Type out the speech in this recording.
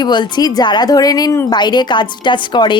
বলছি, যারা ধরে নিন বাইরে কাজ টাজ করে।